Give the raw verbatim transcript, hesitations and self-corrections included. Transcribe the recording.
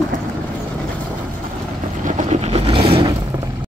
(no speech)